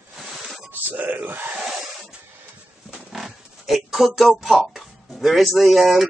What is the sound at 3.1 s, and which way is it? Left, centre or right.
Oink, centre.